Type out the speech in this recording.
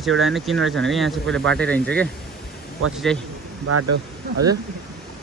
एउटा नै किन रहेछ भनेको यहाँ चाहिँ पहिला बाटै रहन्छ क्या, पछि चाहिँ बाटो। हजुर।